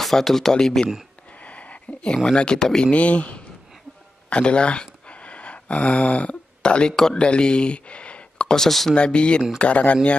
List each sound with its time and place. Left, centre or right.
0.0 s speech: centre
1.3 s a sound: left
2.3 s speech: centre
2.9 s speech: left
4.3 s a sound: left
7.0 s speech: centre
8.5 s speech: centre
8.9 s speech: left